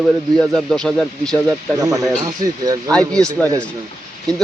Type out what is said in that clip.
2000, 10,000, 20,000 টাকা পাঠাই আইপিএস লাগাইছি। কিন্তু।